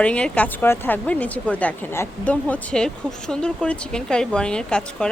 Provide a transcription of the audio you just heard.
Boring এর কাজ করা থাকবে। নিচে করে দেখেন একদম হচ্ছে খুব সুন্দর করে chicken curry boring এর কাজ করা।